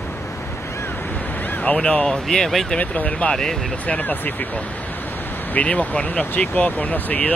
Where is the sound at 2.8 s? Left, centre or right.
Left.